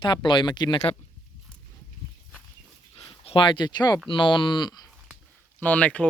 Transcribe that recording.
ถ้าปล่อยมากินนะครับ ควายจะชอบนอนในโคลน